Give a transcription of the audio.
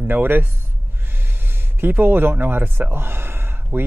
Notice people don't know how to sell. We